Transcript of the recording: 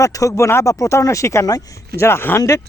ঠকবো না বা প্রতারণার শিকার নয়, যারা 100।